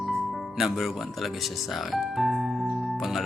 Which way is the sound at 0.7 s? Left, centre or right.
Centre.